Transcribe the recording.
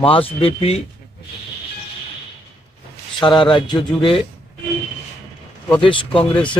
মাসব্যাপী সারা রাজ্য জুড়ে প্রদেশ কংগ্রেসের।